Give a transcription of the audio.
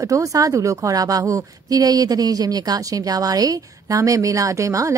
အတိုးစားသူလို့ခေါ်တာပါဟု ပြည်ထဲရေးသတင်းရင်းမြစ်ကရှင်းပြပါတယ်။ လာမယ့်မေလအတွင်းမှာ